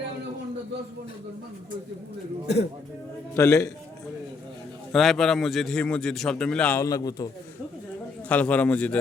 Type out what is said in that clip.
তাহলে রায়পাড়া মসজিদ, হি মসজিদ সবটা মিলে আওয়াল লাগবো তো খালপাড়া মসজিদে।